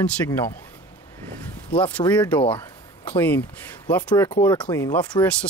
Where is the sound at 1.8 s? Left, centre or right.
Centre.